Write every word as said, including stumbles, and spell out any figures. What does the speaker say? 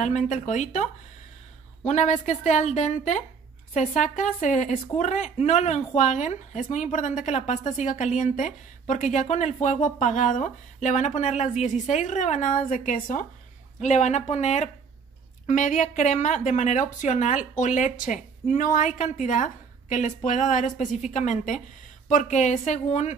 Realmente el codito. Una vez que esté al dente, se saca, se escurre, no lo enjuaguen. Es muy importante que la pasta siga caliente porque ya con el fuego apagado le van a poner las dieciséis rebanadas de queso, le van a poner media crema de manera opcional o leche. No hay cantidad que les pueda dar específicamente porque es según.